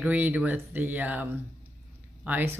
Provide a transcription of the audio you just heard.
Agreed with the ice.